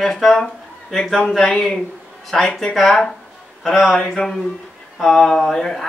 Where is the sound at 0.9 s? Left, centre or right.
Centre.